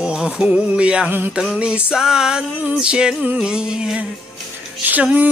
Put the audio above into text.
胡杨等你3000年。生。